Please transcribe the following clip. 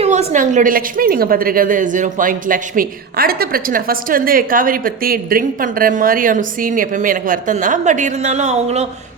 Viewers, நாங்களோட Lakshmi, நீங்கள் பார்த்துருக்கிறது 0 point Lakshmi. அடுத்த பிரச்சனை, ஃபஸ்ட்டு வந்து காவேரி பற்றி ட்ரிங்க் பண்ணுற மாதிரியான சீன் எப்பவுமே எனக்கு வருத்தம் தான். பட் இருந்தாலும் அவங்களும்